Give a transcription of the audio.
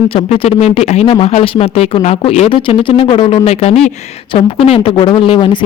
చంపించడం ఏంటి? అయినా మహాలక్ష్మి అత్తయ్యకు నాకు ఏదో చిన్న చిన్న గొడవలు ఉన్నాయి కానీ చంపుకునేంత గొడవలు లేవు అనేసి.